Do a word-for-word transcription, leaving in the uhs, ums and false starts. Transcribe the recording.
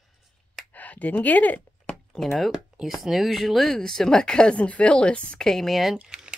Didn't get it. You know, you snooze, you lose. So my cousin Phyllis came in.